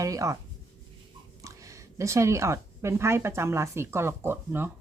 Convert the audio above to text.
Chariot The Chariot เป็นไพ่ประจำราศีกรกฎเนาะ